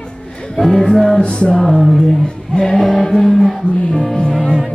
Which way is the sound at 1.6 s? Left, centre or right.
Centre.